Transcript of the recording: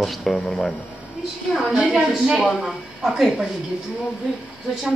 Что нормально. A kaip palygint? Nu, зачем?